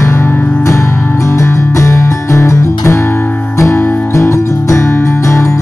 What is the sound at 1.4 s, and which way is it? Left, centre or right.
Music, left.